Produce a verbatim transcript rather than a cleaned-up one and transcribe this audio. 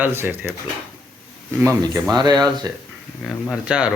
હાલશે થેપલા. મમ્મી કે મારે હાલશે, મારે ચાર.